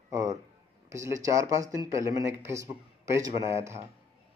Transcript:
और पिछले 4-5 दिन पहले मैंने एक फेसबुक पेज बनाया था।